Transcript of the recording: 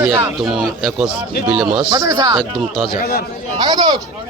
একদম একস বিলে মাছ, একদম তাজা।